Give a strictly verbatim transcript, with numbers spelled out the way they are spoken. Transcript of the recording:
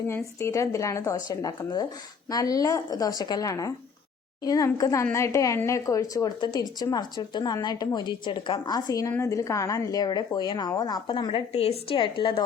ഞാൻ സ്ഥിരം ഇതിലാണ് ദോശ ഉണ്ടാക്കുന്നത്. നല്ല ദോശക്കല്ലാണ്. ഇനി നമുക്ക് നന്നായിട്ട് എണ്ണയൊക്കെ ഒഴിച്ച് കൊടുത്ത് തിരിച്ചും മറിച്ചിട്ട് നന്നായിട്ട് മൊരിച്ചെടുക്കാം. ആ സീനൊന്നും ഇതിൽ കാണാനില്ല, എവിടെ പോയെന്നാവോ. അപ്പോൾ നമ്മുടെ ടേസ്റ്റി ആയിട്ടുള്ള.